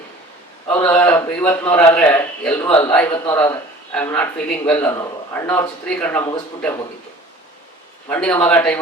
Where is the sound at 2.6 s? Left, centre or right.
Left.